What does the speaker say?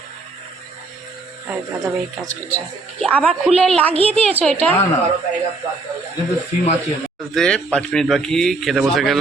আর দাদাভাই কাজ করছে। কি আবার খুলে লাগিয়ে দিয়েছো এটা? না না, কিন্তু সিম আছে। 5 মিনিট বাকি, খেতে বসে গেল।